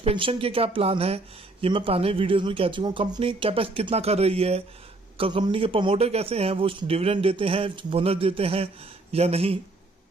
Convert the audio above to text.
Expansion के क्या plan है, ये मैं पुराने वीडियोस में कह चुका हूँ। कंपनी कैपेक्स कितना कर रही है, कंपनी के प्रमोटर कैसे हैं, वो डिविडेंड देते हैं, बोनस देते हैं या नहीं।